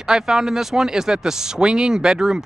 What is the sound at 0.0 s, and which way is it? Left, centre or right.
Speech, centre.